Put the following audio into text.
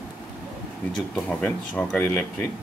নিযুক্ত হবেন সহকারী লেফারি।